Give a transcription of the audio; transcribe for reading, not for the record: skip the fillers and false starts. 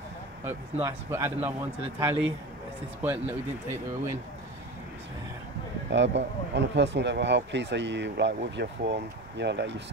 Hope it's nice to add another one to the tally. It's disappointing that we didn't take the win. So, yeah. But on a personal level, how pleased are you, like, with your form? You know, that you've